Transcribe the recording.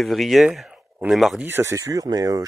Février, on est mardi, ça c'est sûr, mais je